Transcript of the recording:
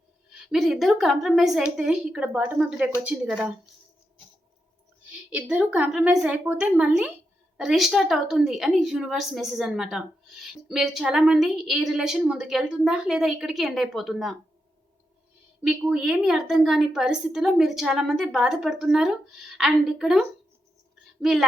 మీరు ఇద్దరు కాంప్రమైజ్ అయితే, ఇక్కడ bottom of the deck వచ్చింది కదా, ఇద్దరు కాంప్రమైజ్ అయిపోతే మళ్ళీ రీస్టార్ట్ అవుతుంది అని యూనివర్స్ మెసేజ్ అనమాట. మీరు చాలామంది ఈ రిలేషన్ ముందుకెళ్తుందా లేదా ఇక్కడికి ఎండ్ అయిపోతుందా, మీకు ఏమీ అర్థం కాని పరిస్థితిలో మీరు చాలామంది బాధపడుతున్నారు. అండ్ ఇక్కడ మీ